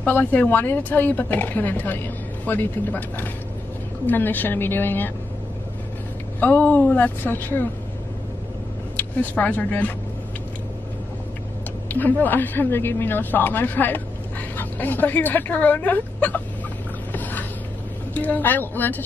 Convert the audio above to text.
But like they wanted to tell you, but they couldn't tell you. What do you think about that? Then they shouldn't be doing it. Oh, that's so true. These fries are good. Remember last time they gave me no salt on my fries? I thought you had corona. Yeah. I went to